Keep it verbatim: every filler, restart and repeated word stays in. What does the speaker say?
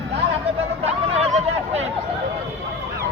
যার হাতে বেলুন থাকবে না, সে আসবে।